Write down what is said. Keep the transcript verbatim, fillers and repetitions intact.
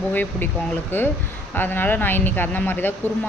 ரொம்பவே பிடிக்கும் அவங்களுக்கு. அதனால் நான் இன்றைக்கி அந்த மாதிரி தான் குருமா.